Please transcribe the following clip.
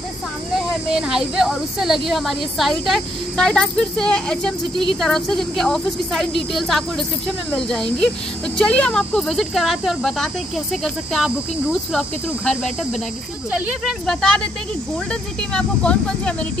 सामने है main highway और उससे लगी हुई हमारी साइट है। साइट आज फिर से है HM city की तरफ से, जिनके ऑफिस की सारी डिटेल्स आपको डिस्क्रिप्शन में मिल जाएंगी। तो चलिए हम आपको विजिट कराते हैं और बताते हैं कैसे कर सकते हैं आप booking roots vlog के थ्रू घर बैठे बिना किसी। चलिए फ्रेंड्स बता देते हैं कि गोल्डन सिटी में आपको कौन कौन सी अमेनिटी।